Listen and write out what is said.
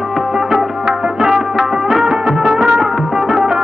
(no speech)